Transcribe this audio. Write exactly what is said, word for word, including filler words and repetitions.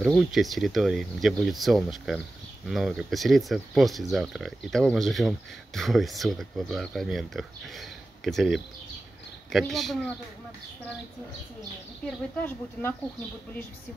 Другую часть территории, где будет солнышко, но поселиться послезавтра. Итого мы живем двое суток в апартаментах. Катерина, как Ну, я думаю, надо, надо со стороны тени. И первый этаж будет, и на кухню будет ближе всего.